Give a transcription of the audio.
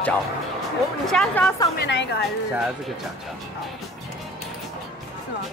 角。你现在是要上面那一个还是？现在这个角角。是吗？